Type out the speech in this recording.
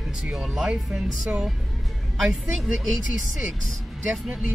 Into your life, and so I think the 86 definitely